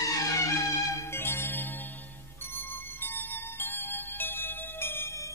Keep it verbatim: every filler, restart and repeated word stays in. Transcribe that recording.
(no speech)